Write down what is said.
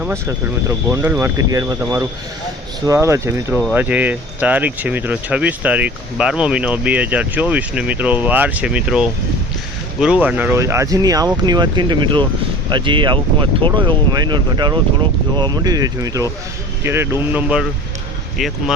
નમસ્કાર ખેડૂત મિત્રો, ગોંડલ માર્કેટ યાર્ડમાં તમારું સ્વાગત છે. મિત્રો, આજે તારીખ છે મિત્રો 26 તારીખ, 12મો મહિનો 2024ને મિત્રો વાર છે મિત્રો ગુરુવારના રોજ. આજની આવકની વાત કરીએ તો મિત્રો, આજે આવકમાં થોડો એવો માઇનોર ઘટાડો થોડોક જોવા મળી રહ્યો છે મિત્રો. અત્યારે ડૂમ નંબર 1માં.